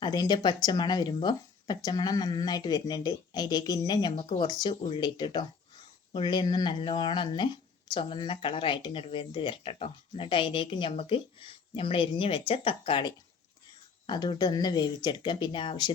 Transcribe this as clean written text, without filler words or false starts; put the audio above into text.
അതിന്റെ പച്ചമണം വരുമ്പോൾ, പച്ചമണം നന്നായിട്ട് വരുന്നുണ്ട്. അതിലേക്ക് പിന്നെ നമുക്ക് കുറച്ച് ഉള്ളി ഇട്ട് കേട്ടോ. ഉള്ളി ഒന്ന് നല്ലോണം ഒന്ന് ചുമന്ന കളറായിട്ട് ഇങ്ങോട്ട് വെന്ത് വരട്ടെ കേട്ടോ. എന്നിട്ട് അതിലേക്ക് നമുക്ക് നമ്മൾ എരിഞ്ഞ് വെച്ച തക്കാളി അതുകൊണ്ട് ഒന്ന് വേവിച്ചെടുക്കാം. പിന്നെ ആവശ്യത്തിന്.